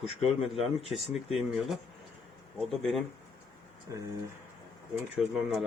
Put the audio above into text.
Kuş görmediler mi kesinlikle inmiyorlar. O da benim onu çözmemle alakalı.